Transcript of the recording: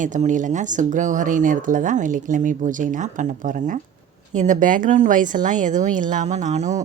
ஏற்ற முடியலைங்க. சுக்ரஹோரை நேரத்தில் தான் வெள்ளிக்கிழமை பூஜை நான் பண்ண போகிறேங்க. இந்த பேக்ரவுண்ட் வாய்ஸ் எல்லாம் எதுவும் இல்லாமல் நானும்